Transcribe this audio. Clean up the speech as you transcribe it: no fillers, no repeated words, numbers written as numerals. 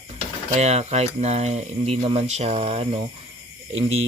Kaya kahit na hindi naman siya hindi.